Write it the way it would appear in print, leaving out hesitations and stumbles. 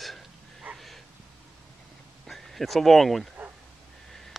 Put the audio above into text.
It's a long one.